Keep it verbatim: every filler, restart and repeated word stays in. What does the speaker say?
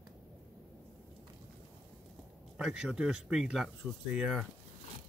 Actually, I'll do a speed lapse with the uh,